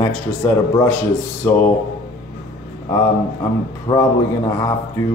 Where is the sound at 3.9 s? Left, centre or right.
Left.